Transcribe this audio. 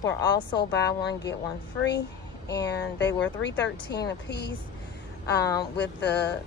Were also buy one get one free, and they were $3.13 a piece with the